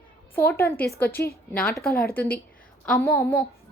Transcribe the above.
ఫోటోని తీసుకొచ్చి నాటకాలు ఆడుతుంది. అమ్మో అమ్మో.